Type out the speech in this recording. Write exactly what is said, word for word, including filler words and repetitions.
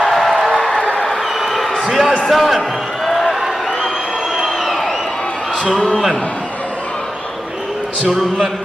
C R seven. Chullan Chullan.